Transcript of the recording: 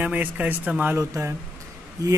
में इसका इस्तेमाल होता है। ये।